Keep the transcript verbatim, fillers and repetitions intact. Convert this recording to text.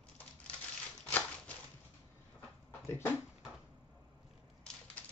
Thank you.